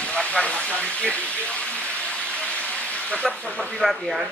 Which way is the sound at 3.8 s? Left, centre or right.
Centre.